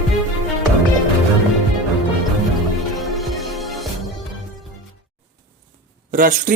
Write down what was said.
राष्ट्रीय.